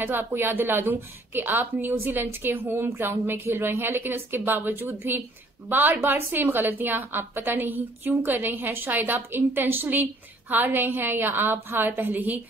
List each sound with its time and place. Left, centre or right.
0.0 s a woman's voice: right